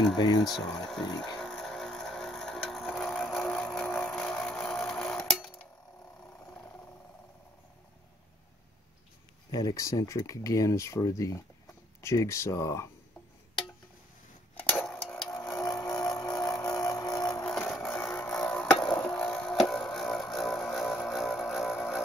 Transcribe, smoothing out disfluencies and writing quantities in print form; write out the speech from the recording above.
Bandsaw, I think. That eccentric again is for the jigsaw.